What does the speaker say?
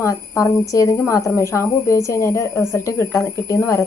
ചെയ്തെങ്കിൽ മാത്രമേ, ഷാമ്പു ഉപയോഗിച്ച് കഴിഞ്ഞാൽ അതിന്റെ റിസൾട്ട് കിട്ടിയെന്ന്.